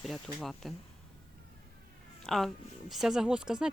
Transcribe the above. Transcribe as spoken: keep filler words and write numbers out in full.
Врятувати. А вся загвоздка, знаєте,